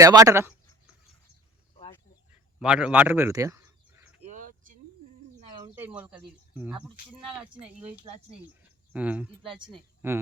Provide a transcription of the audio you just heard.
వాటరా? Water. Water పెరుగుతాయా? ఇగో చిన్నగా ఉంటాయి మొలకలు ఇవి. అప్పుడు చిన్నగా వచ్చినాయి, ఇగో ఇట్లా వచ్చినాయి. ఇట్లా వచ్చినాయి.